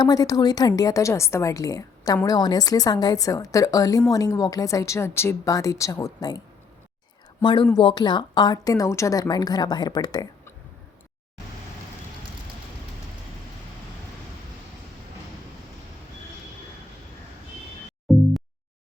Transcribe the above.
त्यामध्ये थोडी थंडी आता जास्त वाढली आहे, त्यामुळे ऑनेस्टली सांगायचं तर अर्ली मॉर्निंग वॉकला जायची अजिबात इच्छा होत नाही. म्हणून वॉकला 8 ते 9च्या दरम्यान घराबाहेर पडते.